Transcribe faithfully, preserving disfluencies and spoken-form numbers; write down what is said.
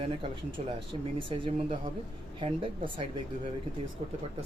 Collection চলে আসছে, mini সাইজের মধ্যে হবে, হ্যান্ডব্যাগ বা সাইড ব্যাগ দুইভাবে কিন্তু ইউজ করতে পারতেছে।